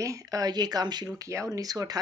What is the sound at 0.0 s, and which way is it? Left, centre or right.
Speech, right.